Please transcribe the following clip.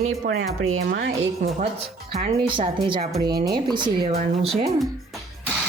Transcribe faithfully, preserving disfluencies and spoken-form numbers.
એને પણ આપણે એમાં એક વખત ખાંડની સાથે જ આપણે એને પીસી લેવાનું છે.